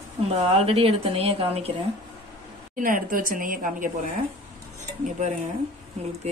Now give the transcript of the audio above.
நம்ம ஆல்ரெடி எடுத்த நெய்யை காமிக்கிறேன். நான் எடுத்து வச்ச நெய்யை காமிக்க போகிறேன். இங்கே பாருங்கள், உங்களுக்கு.